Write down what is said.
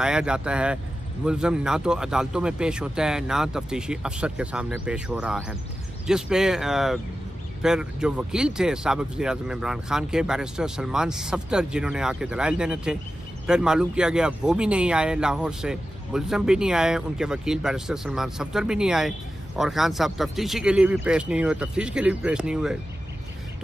आया जाता है, मुलज़म ना तो अदालतों में पेश होता है, ना तफ्तीशी अफसर के सामने पेश हो रहा है। जिस पे फिर जो वकील थे साबिक वज़ीर आज़म इमरान खान के, बैरिस्टर सलमान सफदर, जिन्होंने आके दलाइल देने थे, फिर मालूम किया गया वो भी नहीं आए लाहौर से, मुलज़म भी नहीं आए, उनके वकील बैरिस्टर सलमान सफदर भी नहीं आए और खान साहब तफ्तीशी के लिए भी पेश नहीं हुए, तफ्तीश के लिए भी पेश नहीं हुए। तो।